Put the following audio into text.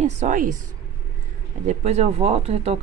É só isso. Aí depois eu volto retocar.